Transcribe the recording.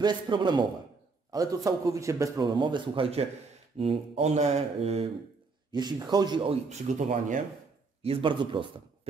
Bezproblemowe, ale to całkowicie bezproblemowe. Słuchajcie, one, jeśli chodzi o ich przygotowanie, jest bardzo proste.